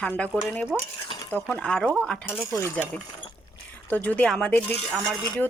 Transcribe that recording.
ঠান্ডা করে নেব, তখন আরও আঠালো হয়ে যাবে। তো যদি আমার ভিডিও।